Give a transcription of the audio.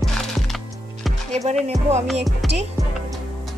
এবারে নেব আমি একটি।